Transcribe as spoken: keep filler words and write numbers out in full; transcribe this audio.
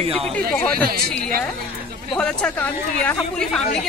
Activity बहुत अच्छी है, बहुत अच्छा काम किया। हम पूरी फैमिली के।